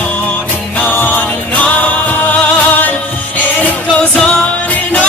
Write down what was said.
On and on and on. And it goes on and on.